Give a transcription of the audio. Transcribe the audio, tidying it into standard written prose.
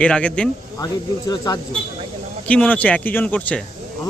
এর আগের দিন? আগের দিন ছিল চারজন। কি মনে হচ্ছে, একই জন করছে?